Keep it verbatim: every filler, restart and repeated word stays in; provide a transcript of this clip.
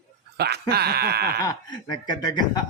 Nagkadaga.